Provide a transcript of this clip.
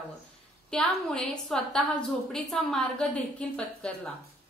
त्यामुळे स्वतः झोपडीचा मार्ग देखील पत्करला.